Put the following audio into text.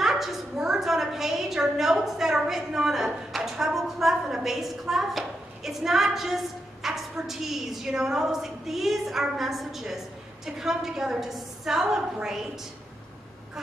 Not just words on a page or notes that are written on a treble clef and a bass clef. It's not just expertise, you know, and all those things. These are messages to come together to celebrate.